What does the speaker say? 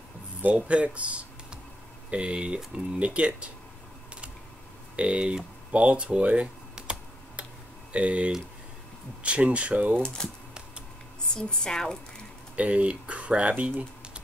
Vulpix, a Nickit, a Baltoy, a Chinchou, Chinchou, a Krabby,